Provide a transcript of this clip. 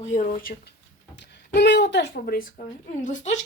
Огірочок. Ну, ми його теж побризкали. Ну, листочки.